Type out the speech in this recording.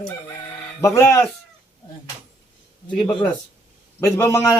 Baklas! Sige, baklas. Pwede ba mga